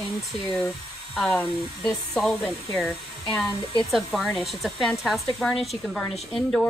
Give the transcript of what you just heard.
Into this solvent here, and it's a varnish. It's a fantastic varnish. You can varnish indoors.